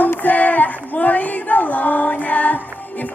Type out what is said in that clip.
Сонце в моїх долонях. І в